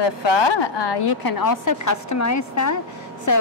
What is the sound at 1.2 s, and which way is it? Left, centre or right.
A woman's voice, left.